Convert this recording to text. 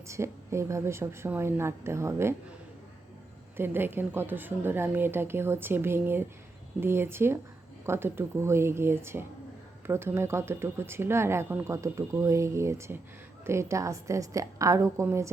এইভাবে সবসময় নাড়তে হবে। তো দেখেন কত সুন্দর আমি এটাকে হচ্ছে ভেঙে দিয়েছি, কতটুকু হয়ে গিয়েছে। প্রথমে কতটুকু ছিল আর এখন কতটুকু হয়ে গিয়েছে। তো এটা আস্তে আস্তে আরও কমে।